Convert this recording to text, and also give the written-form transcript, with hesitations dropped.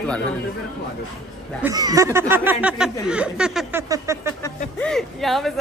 यहाँ पे।